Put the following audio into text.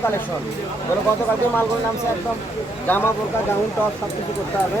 Collection. বলে গতকালকে মালগুলো নামছে, একদম জামা, বোরকা, গাউন, টপ সব কিছু করতে পারবেন।